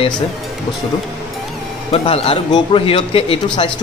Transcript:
আছে বস্তুটো, বাট ভাল। আৰু GoPro হিৰ'তকৈ এইটোৰ চাইজটো।